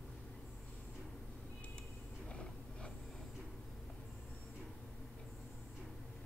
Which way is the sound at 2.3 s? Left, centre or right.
Centre.